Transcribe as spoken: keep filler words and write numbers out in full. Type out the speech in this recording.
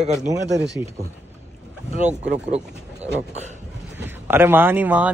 कर दूंगा तेरी सीट को। रुक रुक रुक रुक, अरे वहां नहीं वहां।